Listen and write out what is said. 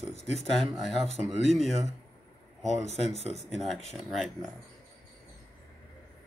This time I have some linear Hall sensors in action right now.